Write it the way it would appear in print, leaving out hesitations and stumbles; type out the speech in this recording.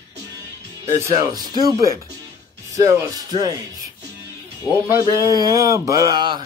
It sounds stupid. Sounds strange. Well, maybe I am, but.